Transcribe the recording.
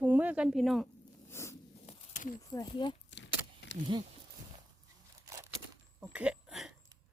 ถุงมือกันพี่น้อง เสื้อเฮีย Okay.